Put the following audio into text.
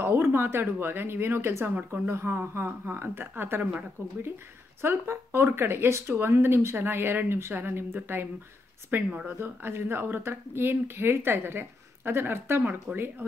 ಅವ್ರು ಮಾತಾಡುವಾಗ ನೀವೇನೋ ಕೆಲಸ ಮಾಡಿಕೊಂಡು ಹಾಂ ಹಾಂ ಹಾಂ ಅಂತ ಆ ಥರ ಮಾಡೋಕ್ಕೆ ಹೋಗ್ಬೇಡಿ. ಸ್ವಲ್ಪ ಅವ್ರ ಕಡೆ ಎಷ್ಟು 1 ನಿಮಿಷನ 2 ನಿಮಿಷನ ನಿಮ್ಮದು ಟೈಮ್ ಸ್ಪೆಂಡ್ ಮಾಡೋದು. ಅದರಿಂದ ಅವ್ರ ಹತ್ರ ಏನು ಹೇಳ್ತಾ ಇದ್ದಾರೆ ಅದನ್ನು ಅರ್ಥ ಮಾಡ್ಕೊಳ್ಳಿ.